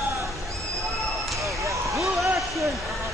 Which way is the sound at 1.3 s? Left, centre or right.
Right.